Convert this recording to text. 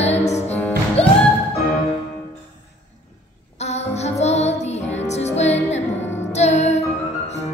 I'll have all the answers when I'm older.